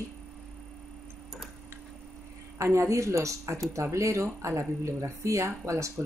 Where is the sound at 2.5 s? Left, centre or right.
Right.